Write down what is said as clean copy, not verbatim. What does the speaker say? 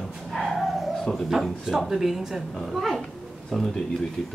Stop the bathing sand. Stop the bathing sand. Why? Sometimes they irritated.